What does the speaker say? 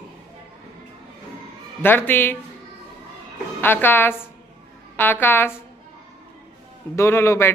धरती, आकाश, आकाश, दोनों लोग बैठ।